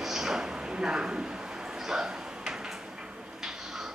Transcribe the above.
Da. Da.